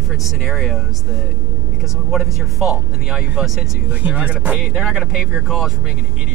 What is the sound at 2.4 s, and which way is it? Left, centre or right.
Speech, centre.